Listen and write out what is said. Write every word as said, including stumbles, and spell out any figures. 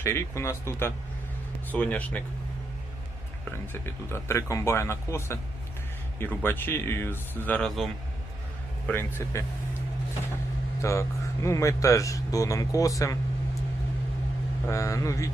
Рік у нас тут соняшник. В принципі, тут три комбайна коси і рубачі, і заразом, в принципі. Так, ну ми теж доном косим. Е, ну,